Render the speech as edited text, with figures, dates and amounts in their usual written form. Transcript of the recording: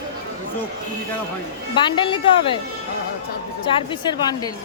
220 টাকা fine. Bundle নিতে হবে, 4 পিসের বান্ডেল।